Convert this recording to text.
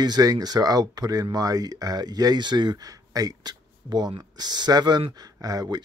Using. So I'll put in my Yaesu 817, which